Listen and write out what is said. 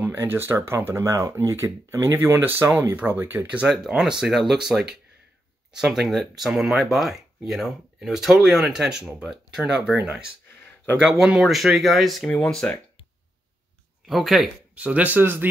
And just start pumping them out. And you could, I mean, if you wanted to sell them, you probably could, because honestly, that looks like something that someone might buy, you know? And it was totally unintentional, but turned out very nice. So I've got one more to show you guys. Give me one sec. Okay, so this is the